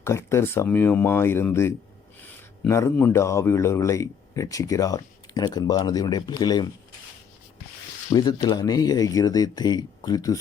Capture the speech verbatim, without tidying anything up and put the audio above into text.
கர்த்தர் சமீபமாயிருந்து நறுங்குண்ட ஆவியுள்ளவர்களை ரட்சிக்கிறார். எனக்கு அன்பான தேவனுடைய பிள்ளைகளே, வேதத்தில் அநேக இருதயத்தை குறித்து.